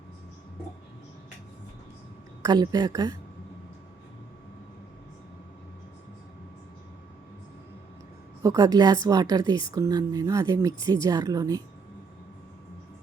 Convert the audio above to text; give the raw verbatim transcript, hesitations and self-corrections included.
కలిపాక ఒక glass water తీసుకున్నాను నేను, అదే మిక్సీ జార్లోనే.